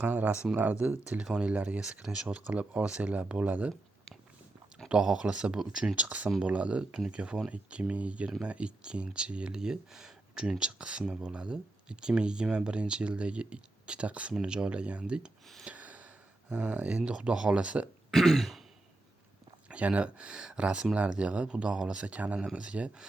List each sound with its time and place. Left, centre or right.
0.0 s speech: right
1.8 s speech: right
2.2 s speech: right
4.9 s speech: centre
6.0 s speech: right; by 10.5 s centre
10.6 s speech: right
15.7 s a sound: right
17.1 s speech: right
18.1 s throat clearing: centre
19.6 s speech: right